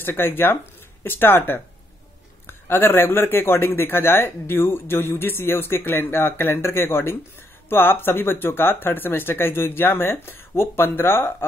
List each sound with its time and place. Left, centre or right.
0.0 s speech: left